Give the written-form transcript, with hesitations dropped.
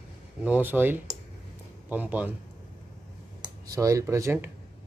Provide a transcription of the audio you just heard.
No soil, pump on. Soil present.